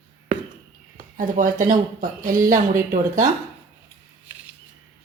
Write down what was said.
അതുപോലെ തന്നെ ഉപ്പ് എല്ലാം കൂടി ഇട്ട് കൊടുക്കാം.